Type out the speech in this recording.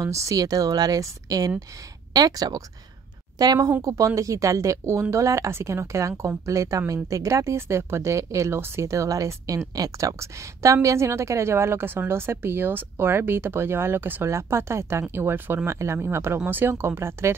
$7 en Extra Bucks. Tenemos un cupón digital de $1, así que nos quedan completamente gratis después de los $7 en Extra Bucks. También, si no te quieres llevar lo que son los cepillos Oral-B, te puedes llevar lo que son las pastas. Están igual forma en la misma promoción. Compras 3,